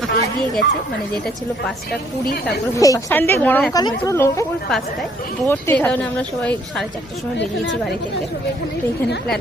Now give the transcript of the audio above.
এগিয়ে গেছে, মানে যেটা ছিল 5টা 20, তারপরে এইখান দিয়ে গরমকালে পুরো লোক 5টায়। ভর্তি। যে কারণে আমরা সবাই 4:30টার সময় বেরিয়েছি বাড়ি থেকে। তো এখানে।